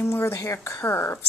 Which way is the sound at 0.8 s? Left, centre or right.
Left.